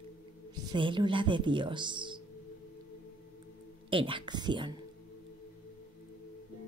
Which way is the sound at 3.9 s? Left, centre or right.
Centre.